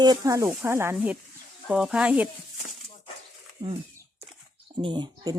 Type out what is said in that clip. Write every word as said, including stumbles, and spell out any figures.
ดพาลูกพาหลานเฮ็ดพอพาเฮ็ด อืม นี่เป็น